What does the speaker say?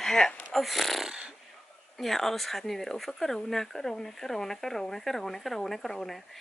Ja, alles gaat nu weer over corona, corona, corona, corona, corona, corona, corona.